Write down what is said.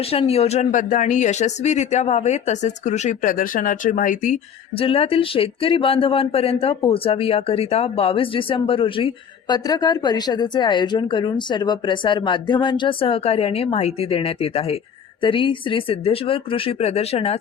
नियोजनबद्ध आणि यशस्वीरित्या व्हावे, तसेच कृषी प्रदर्शनाची माहिती जिल्ह्यातील शेतकरी बांधवांपर्यंत पोहोचावी याकरिता 22 डिसेंबर रोजी पत्रकार परिषदेचे आयोजन करून सर्व प्रसार माध्यमांच्या सहकार्याने माहिती देण्यात येत आहे. तरी श्री सिद्धेश्वर कृषी प्रदर्शनात.